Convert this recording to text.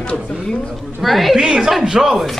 Right? Beans, I'm drawing.